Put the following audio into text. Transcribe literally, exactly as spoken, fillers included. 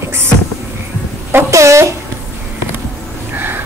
Oke.